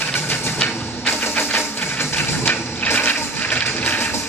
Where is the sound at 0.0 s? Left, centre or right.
Left.